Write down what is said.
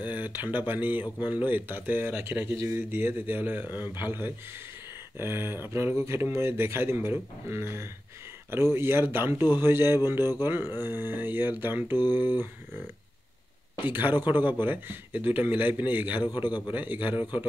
ঠাণ্ডা পানী অকণমান লৈ তাতে ৰাখি ৰাখি যদি দিয়ে, তেতিয়াহ'লে ভাল হয়। আপোনালোকক সেইটো মই দেখাই দিম বাৰু। আৰু ইয়াৰ দামটো হৈ যায় বন্ধুসকল, ইয়াৰ দামটো 1100 টকা পৰে। এই দুটা মিলাই পিনে 1100 টকা পৰে, 1100।